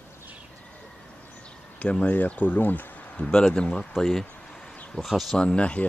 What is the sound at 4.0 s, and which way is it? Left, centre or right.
Speech, centre.